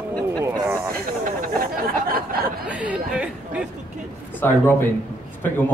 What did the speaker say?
So Robin, put your